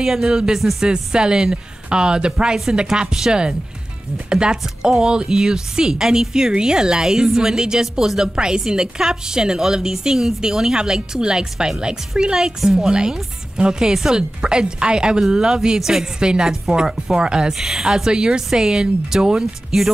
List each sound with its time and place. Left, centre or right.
0.0 s a woman's voice: centre
0.8 s a woman's voice: centre